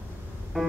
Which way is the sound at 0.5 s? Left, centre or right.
Centre.